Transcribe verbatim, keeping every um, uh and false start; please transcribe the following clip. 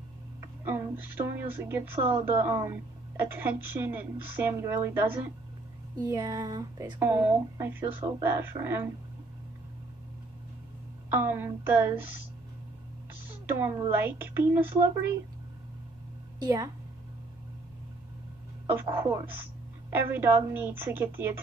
Um, Stormy gets all the, um, attention and Sammy really doesn't? Yeah, basically. Oh, I feel so bad for him. Um, does Storm like being a celebrity? Yeah. Of course. Every dog needs to get the attention.